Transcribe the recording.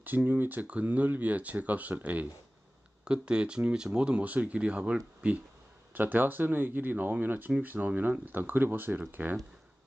직육면체 겉넓이의 최값을 A, 그때 직육면체 모든 모서리 길이 합을 B. 자, 대각선의 길이 나오면은, 직육면체 나오면은 일단 그려보세요. 이렇게.